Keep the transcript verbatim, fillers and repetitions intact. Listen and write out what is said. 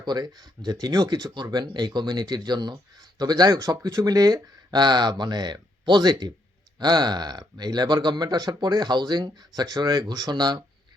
করে যে তিনিও কিছু করবেন এই কমিউনিটির জন্য। তবে যাই হোক, সব কিছু মিলিয়ে মানে পজিটিভ। হ্যাঁ, এই লেবার গভর্নমেন্ট আসার পরে হাউজিং সেক্টরের ঘোষণা।